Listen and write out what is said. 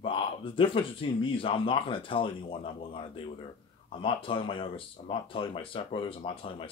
But the difference between me is I'm not going to tell anyone I'm going on a date with her. I'm not telling my youngest. I'm not telling my stepbrothers. I'm not telling my